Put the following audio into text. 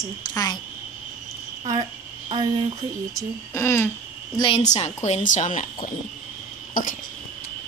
Hi. Are you gonna quit YouTube? Lane's not quitting, so I'm not quitting. Okay.